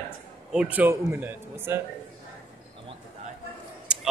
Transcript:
Ocho Uminet. What's that? I want to die.